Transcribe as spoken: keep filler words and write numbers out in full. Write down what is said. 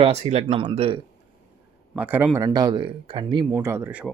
ராசி லக்னம் வந்து மகரம், ரெண்டாவது கன்னி, மூன்றாவது ரிஷபம்.